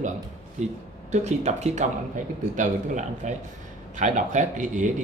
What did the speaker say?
Luận. Thì trước khi tập khí công anh phải cái từ từ, tức là anh phải thải độc hết, đi ỉa đi.